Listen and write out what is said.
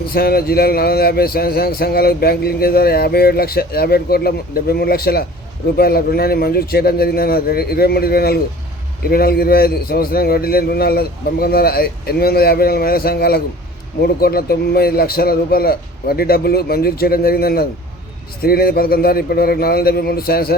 సంఘాల జిల్లాలో 450 స్వయం సహాయక సంఘాలకు బ్యాంక్ లింకేజ్ ద్వారా 57 కోట్ల 73 లక్షల రూపాయల రుణాన్ని మంజూరు చేయడం జరిగిందన్నారు. 23-24, 24-25 సంవత్సరానికి వడ్డీ లేని రుణాల పంపకం ద్వారా 854 మహిళా సంఘాలకు 3 కోట్ల 90 లక్షల రూపాయల వడ్డీ డబ్బులు మంజూరు చేయడం జరిగిందన్నారు. స్త్రీనిధి పథకం ద్వారా ఇప్పటివరకు 473 స్వయం.